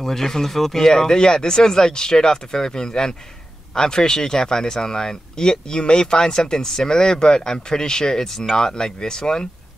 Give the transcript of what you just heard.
Legit from the Philippines, bro? Yeah, this one's like straight off the Philippines, and I'm pretty sure you can't find this online. You may find something similar, but I'm pretty sure it's not like this one.